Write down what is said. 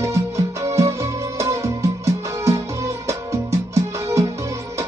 (no speech)